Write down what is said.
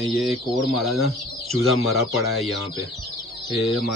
ये एक और हमारा ना चूज़ा मरा पड़ा है यहाँ पे। ये।